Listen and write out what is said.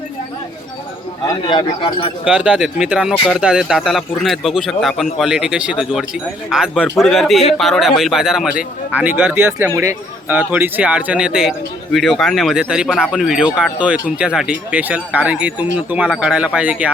करदात आहेत मित्रांनो, करदात आहेत, दाताला पूर्ण आहेत. बघू शकता आपण क्वालिटी कशी आहे जोडची. आज भरपूर गर्दी आहे पारोड्या बैल बाजारामध्ये आणि गर्दी असल्यामुळे थोडीशी अडचण येते व्हिडिओ काढण्यामध्ये, तरी पण आपण व्हिडिओ काढतोय तुमच्यासाठी स्पेशल, कारण की तुम्हाला कळायला पाहिजे की.